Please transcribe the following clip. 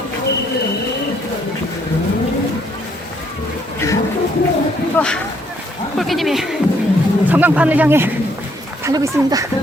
와, 홀비님이 전광판을 향해 달리고 있습니다.